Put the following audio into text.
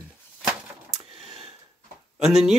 And the new